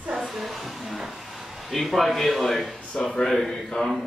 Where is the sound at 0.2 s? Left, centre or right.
Centre.